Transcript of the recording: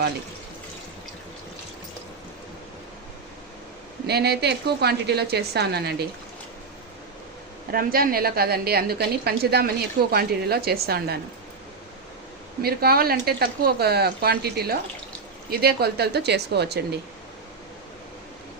నేనైతే ఎక్కువ క్వాంటిటీలో చేస్తా ఉన్నానండి. రంజాన్ నెల కదండి, అందుకని పంచదామని ఎక్కువ క్వాంటిటీలో చేస్తూ ఉన్నాను. మీరు కావాలంటే తక్కువ క్వాంటిటీలో ఇదే కొలతలతో చేసుకోవచ్చండి.